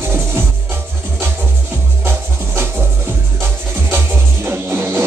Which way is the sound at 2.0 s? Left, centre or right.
Right.